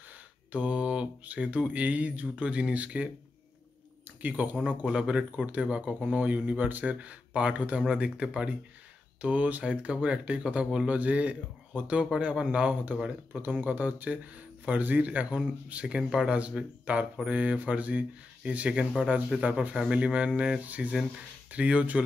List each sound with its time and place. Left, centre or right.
0.5 s speech: right
4.2 s speech: right
4.8 s speech: centre
16.3 s speech: centre
20.6 s speech: right